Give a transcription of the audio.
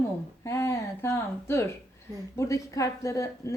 Mum. He tamam dur. Hı. Buradaki kartları.